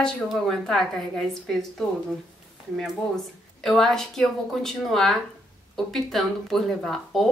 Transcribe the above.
Acho que eu vou aguentar carregar esse peso todo na minha bolsa? Eu acho que eu vou continuar optando por levar ou